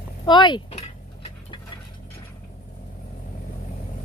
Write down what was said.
Oy!